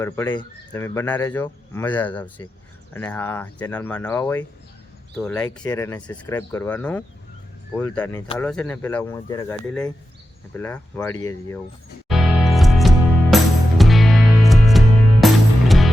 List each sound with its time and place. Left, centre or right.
0.0 s speech: centre
12.0 s music: centre